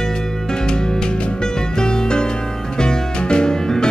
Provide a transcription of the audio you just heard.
(no speech)